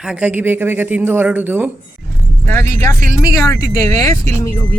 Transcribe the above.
ಹಾಗಾಗಿ ಬೇಗ ಬೇಗ ತಿಂದು ಹೊರಡುದು. ನಾವೀಗ ಫಿಲ್ಮಿಗೆ ಹೊರಟಿದ್ದೇವೆ. ಫಿಲ್ಮಿಗೆ ಹೋಗ್ಲಿಕ್ಕೆ.